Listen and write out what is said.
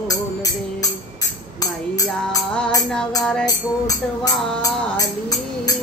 दे। मैया नगर कोतवाली।